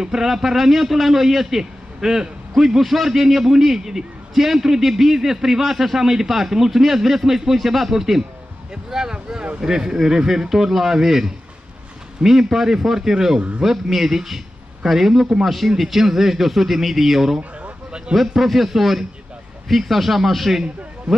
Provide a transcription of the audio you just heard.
La Parlamentul la noi este cuibușor de nebunii, centru de business privat și așa mai departe. Mulțumesc, vreți să mai spun ceva, poftim. Referitor la averi, mie îmi pare foarte rău. Văd medici care umblă cu mașini de 50 de 100 de mii de euro, văd profesori, fix așa mașini.